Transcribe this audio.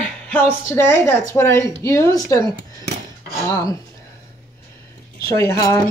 House today. That's what I used, and show you how I'm